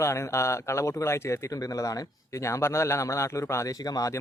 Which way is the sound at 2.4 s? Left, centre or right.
Left.